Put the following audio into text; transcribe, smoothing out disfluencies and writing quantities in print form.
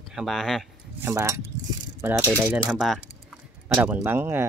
23 ha, 23. Mình đã từ đây lên 23. Bắt đầu mình bắn.